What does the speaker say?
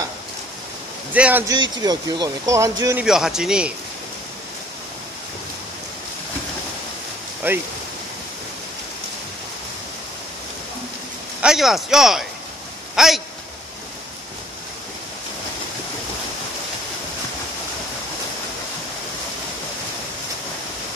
前半11秒95ね、後半12秒82。はい。はい、いきます。よーい。はい。